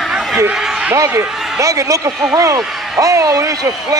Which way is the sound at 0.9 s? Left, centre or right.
Right.